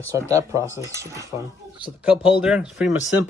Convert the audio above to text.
Start that process, should be fun. So the cup holder is pretty much simple.